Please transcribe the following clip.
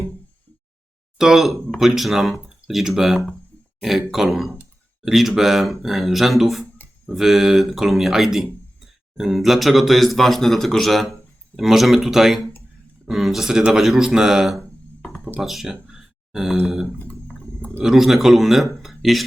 To policzy nam liczbę kolumn, liczbę rzędów w kolumnie ID. Dlaczego to jest ważne? Dlatego, że możemy tutaj w zasadzie dawać różne, popatrzcie, różne kolumny. Jeśli